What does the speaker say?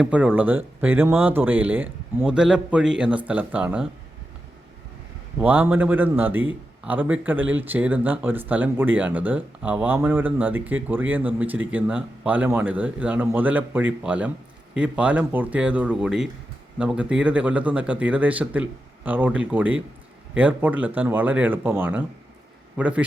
ഇപ്പോഴുള്ളത് പെരുമാതുറയിലെ മുതലപ്പൊഴി എന്ന സ്ഥലത്താണ്. വാമനപുരം നദി അറബിക്കടലിൽ ചേരുന്ന ഒരു സ്ഥലം കൂടിയാണിത്. ആ വാമനപുരം നദിക്ക് കുറുകെ നിർമ്മിച്ചിരിക്കുന്ന പാലമാണിത്. ഇതാണ് മുതലപ്പൊഴി പാലം. ഈ പാലം പൂർത്തിയായതോടുകൂടി നമുക്ക് കൊല്ലത്തു നിന്നൊക്കെ തീരദേശത്തിൽ റോട്ടിൽ കൂടി എയർപോർട്ടിലെത്താൻ വളരെ എളുപ്പമാണ്. ഇവിടെ.